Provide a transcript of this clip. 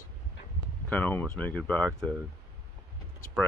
Kind of almost make it back to it's